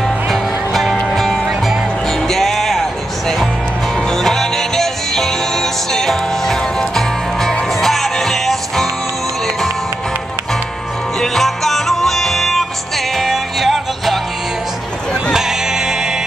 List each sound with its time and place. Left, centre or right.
0.0 s music: centre
4.1 s music: centre
11.1 s music: centre
15.3 s music: centre